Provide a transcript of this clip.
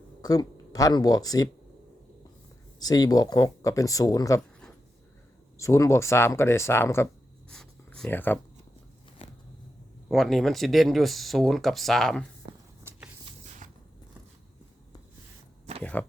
คือพันบวก10 4บวก6ก็เป็น0ครับ0บวก3ก็ได้3ครับ เนี่ยครับ งวดนี้มันสิเด่นอยู่0กับ3นี่ครับ